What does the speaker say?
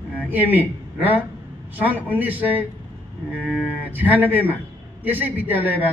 MA र सन् 1996मा त्यसै विद्यालयबाट।